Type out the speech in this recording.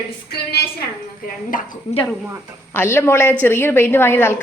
Discrimination ആണ് നിങ്ങൾക്ക് രണ്ടാക്കും, എന്റെ റൂം മാത്രം. അല്ല മോളെ, ചെറിയൊരു പെയിന്റ് വാങ്ങി.